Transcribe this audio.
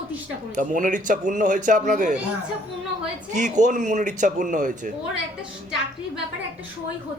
প্রতিষ্ঠা করেছে। তা মনের ইচ্ছা পূর্ণ হয়েছে আপনাদের? মনের ইচ্ছা পূর্ণ হয়েছে। কি কোন মনের ইচ্ছা পূর্ণ হয়েছে? ওর একটা চাকরির ব্যাপারে একটা সই।